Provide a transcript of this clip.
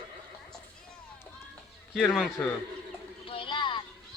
কি এর মাংস? ব্রয়লার।